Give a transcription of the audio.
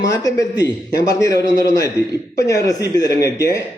മാറ്റം വരുത്തി ഞാൻ പറഞ്ഞുതരാം ഓരോന്നോരോന്നായിട്ട്. ഇപ്പം ഞാൻ റെസിപ്പി തരാം നിങ്ങൾക്ക്.